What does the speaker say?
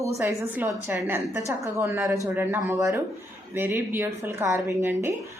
2 సైజెస్లో వచ్చాయండి. ఎంత చక్కగా ఉన్నారో చూడండి అమ్మవారు. Very beautiful carving అండి.